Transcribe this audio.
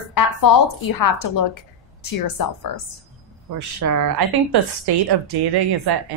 At fault, you have to look to yourself first. For sure. I think the state of dating is that